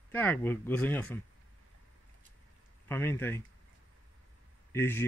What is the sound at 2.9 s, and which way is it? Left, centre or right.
Speech, centre.